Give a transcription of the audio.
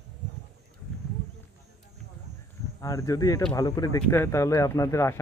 আর যদি এটা ভালো করে দেখতে হয় তাহলে আপনাদের আসা।